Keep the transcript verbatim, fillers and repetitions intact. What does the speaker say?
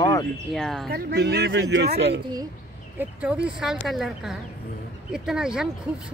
Yeah. कल मैं यहाँ से जा रही थी, एक चौबीस साल का लड़का, इतना यंग खूबसूरत।